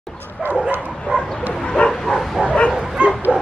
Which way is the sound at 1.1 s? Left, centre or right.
Right.